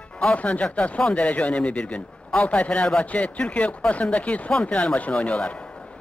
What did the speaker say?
Alsancak'ta son derece önemli bir gün. Altay Fenerbahçe, Türkiye Kupası'ndaki son final maçını oynuyorlar.